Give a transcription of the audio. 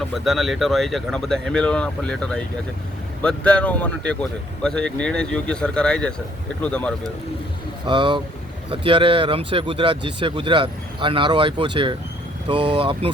બધાના લેટરો આવી ગયા, ઘણા બધા એમએલએના પણ લેટર આવી ગયા છે. બધાનો અમારો ટેકો છે. બસ એક નિર્ણય યોગ્ય સરકાર આવી જશે એટલું તમારું બે. અત્યારે રમશે ગુજરાત જીતશે ગુજરાત આ નારો આપ્યો છે, તો આપનું